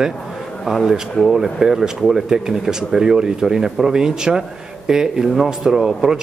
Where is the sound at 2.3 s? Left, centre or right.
Centre.